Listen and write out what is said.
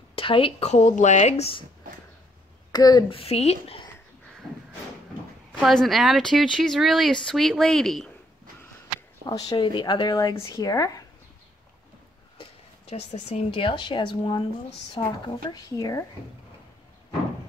Tight, cold legs, good feet, pleasant attitude. She's really a sweet lady. I'll show you the other legs here. Just the same deal. She has one little sock over here.